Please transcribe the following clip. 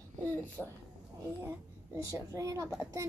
الشريرة بقى.